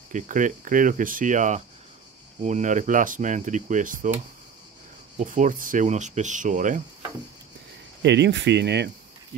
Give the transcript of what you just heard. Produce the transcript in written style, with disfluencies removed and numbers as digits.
Che credo che sia un replacement di questo, o forse uno spessore, ed infine.